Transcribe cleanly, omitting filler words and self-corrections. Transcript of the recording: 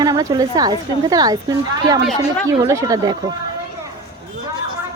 এখানে আমরা চলে এসেছি আইসক্রিম খেতে, আর আইসক্রিম খেয়ে আমাদের সঙ্গে কী হলো সেটা দেখো।